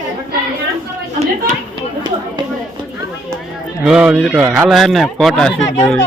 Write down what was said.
જો મિત્રો, હાલે ને ફોટા શૂટ.